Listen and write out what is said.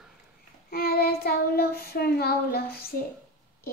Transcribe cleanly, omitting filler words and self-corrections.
There's Olaf from Olaf's.